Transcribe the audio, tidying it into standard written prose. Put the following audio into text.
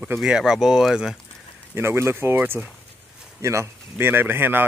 Because we have our boys and, you know, we look forward to, you know, being able to hand all.